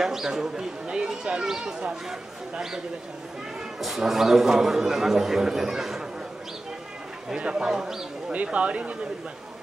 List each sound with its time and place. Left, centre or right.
0.0 s a man's voice: centre
3.8 s a man's voice: centre
7.2 s a man's voice: centre